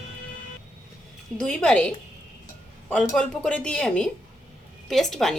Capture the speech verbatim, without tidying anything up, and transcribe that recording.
দুইবারে অল্প অল্প করে দিয়ে আমি পেস্ট বানিয়ে।